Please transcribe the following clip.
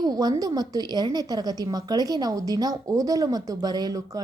1 ಮತ್ತು 2ನೇ ತರಗತಿ ಮಕ್ಕಳಿಗೆ ನಾವು ದಿನ ಓದಲು ಮತ್ತು ಬರೆಯಲು.